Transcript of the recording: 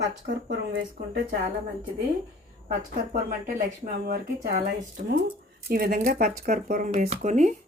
పచ్చకర్పూరం వేసుకుంటే చాలా మంచిది. పచ్చకర్పూరం అంటే లక్ష్మీ అమ్మవారికి చాలా ఇష్టము. ఈ విధంగా పచ్చకర్పూరం వేసుకొని.